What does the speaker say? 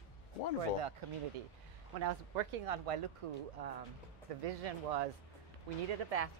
Wonderful. For the community. When I was working on Wailuku, the vision was we needed a bathroom.